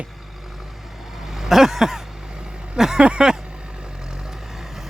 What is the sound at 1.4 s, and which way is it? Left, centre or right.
Vehicle, centre.